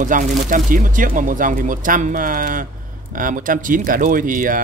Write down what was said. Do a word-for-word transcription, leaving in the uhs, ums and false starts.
Một dòng thì một trăm chín mươi một chiếc, mà một dòng thì một trăm, à, một trăm chín mươi cả đôi thì.